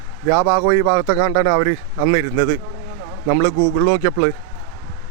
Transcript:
ആ ഭാഗവും ഈ ഭാഗത്തൊക്കെ കണ്ടാണ് അവർ അന്നിരുന്നത്. നമ്മൾ ഗൂഗിളിൽ നോക്കിയപ്പോൾ.